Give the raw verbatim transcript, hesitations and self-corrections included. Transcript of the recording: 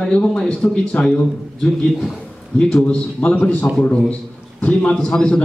एल्बममा यस्तो गीत चाहियो जुन गीत हिट होस्, मलाई पनि सपोर्ट होस्। फिल्ममा त छँदैछ।